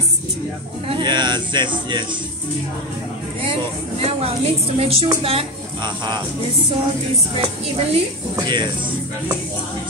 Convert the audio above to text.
Yeah, zest, yes. And now I'll mix to make sure that the salt is spread evenly. Yes.